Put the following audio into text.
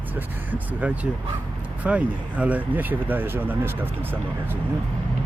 Słuchajcie, fajnie, ale mnie się wydaje, że ona mieszka w tym samochodzie, nie?